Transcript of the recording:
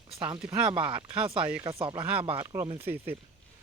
35 บาท ค่าใส่กระสอบละ 5 บาทก็รวมเป็น 40